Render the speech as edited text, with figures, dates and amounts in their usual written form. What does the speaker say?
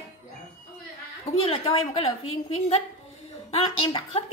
Cũng như là cho em một cái lời khuyên khuyến khích. Đó, em đặt hết.